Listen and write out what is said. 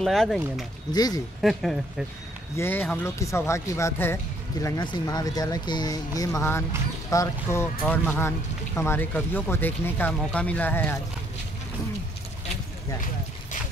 लगा देंगे ना। जी जी। ये हम लोग की सौभाग्य की बात है कि लंगन सिंह महाविद्यालय के ये महान पार्क को और महान हमारे कवियों को देखने का मौका मिला है आज। क्या?